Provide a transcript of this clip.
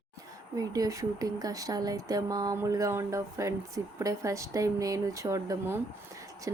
Video shooting కష్టాలు అయితే మామూలుగా ఉండవు ఫ్రెండ్స్. ఇప్పుడే ఫస్ట్ టైం నేను చూడడము.